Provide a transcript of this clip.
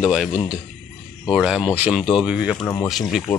भाई बंद हो रहा है मौसम, तो अभी भी अपना मौसम रिपोर्ट।